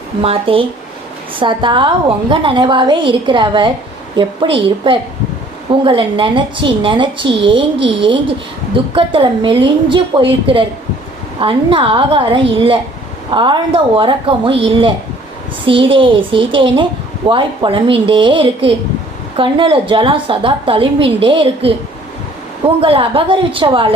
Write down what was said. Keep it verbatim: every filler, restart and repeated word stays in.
மாதே, சதா உங்க நினைவாவே இருக்கிற அவர் எப்படி இருப்பார்? உங்களை நினச்சி நினச்சி ஏங்கி ஏங்கி துக்கத்தில் மெலிஞ்சு போயிருக்கிறார். அன்ன ஆகாரம் இல்லை, ஆழ்ந்த உறக்கமும் இல்லை. சீதே சீதேன்னு வாய் புலம்பின்டே இருக்கு. கண்ணில் ஜலம் சதா தழும்பின்டே இருக்கு. உங்களை அபகரிச்சவாளை.